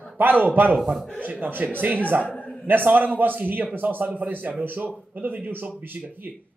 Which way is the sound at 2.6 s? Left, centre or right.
Right.